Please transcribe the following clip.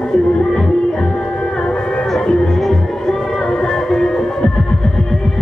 You light me up, you chase the clouds, I think.